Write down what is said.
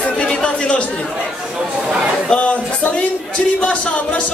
Sunt invitații noștri. Sorin Ciribașa, Brașov.